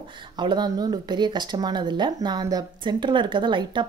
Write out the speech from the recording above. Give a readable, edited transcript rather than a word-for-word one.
அவ்வளோதான், இன்னும் பெரிய கஷ்டமானது இல்லை. நான் அந்த சென்டரில் இருக்கிறத லைட்டாக